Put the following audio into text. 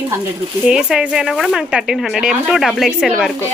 100 rupees. ఏ size అయినా కూడా మనకి 1300, M to XXL వరకు.